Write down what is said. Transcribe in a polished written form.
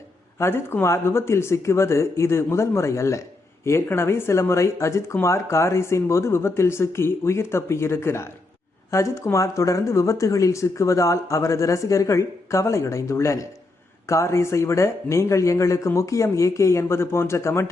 அஜித்குமார் விபத்தில் சிக்குவது இது முதல் முறை அல்ல. ஏற்கனவே சில முறை அஜித்குமார் கார் ரேஸின் போது விபத்தில் சிக்கி உயிர் தப்பியிருக்கிறார். அஜித்குமார் தொடர்ந்து விபத்துகளில் சிக்குவதால் அவரது ரசிகர்கள் கவலையடைந்துள்ளனர். கார் ரேஸை விட நீங்கள் எங்களுக்கு முக்கியம் ஏகே என்பது போன்ற கமெண்ட்.